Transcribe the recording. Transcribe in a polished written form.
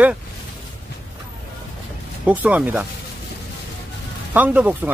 복숭아입니다. 황도 복숭아.